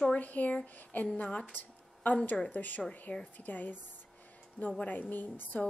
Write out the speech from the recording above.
Short hair and not under the short hair, if you guys know what I mean. So.